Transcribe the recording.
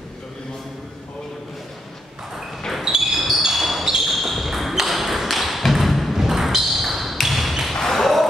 Ich glaube, wir machen eine kurze Pause.